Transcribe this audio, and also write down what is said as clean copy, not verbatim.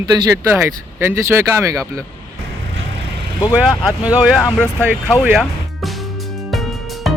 चिंतन शेठ तर आहेच, त्यांच्याशिवाय काम आहे का आपलं? बघूया, आतमध्ये जाऊया, आमरस थाळी खाऊया.